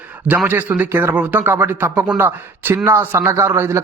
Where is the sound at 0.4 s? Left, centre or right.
Right.